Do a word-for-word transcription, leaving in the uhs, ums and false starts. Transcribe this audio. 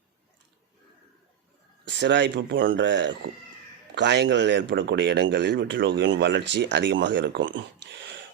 சிராய்ப்பு போன்ற காயங்கள் ஏற்படக்கூடிய இடங்களில் விட்டிலிகோவின் வளர்ச்சி அதிகமாக இருக்கும்.